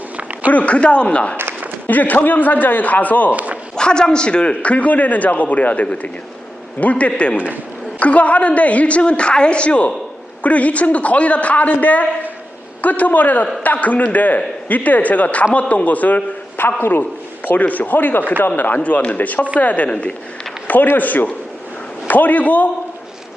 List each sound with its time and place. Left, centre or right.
0.2 s a sound: right
0.5 s a man's voice: left
1.9 s a man's voice: left
3.3 s a sound: right
3.8 s a man's voice: left
7.3 s a man's voice: right
7.9 s a man's voice: left
16.6 s a man's voice: left
17.4 s a man's voice: left
18.8 s a man's voice: left
19.9 s a man's voice: left
20.9 s a man's voice: left